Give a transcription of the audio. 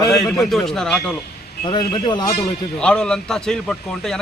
15 మంది వచ్చినారు ఆటోలు. 15 మంది వాళ్ళ ఆటోలు వచ్చింది. ఆడోళ్ళంతా చైలు పట్టుకుంటే.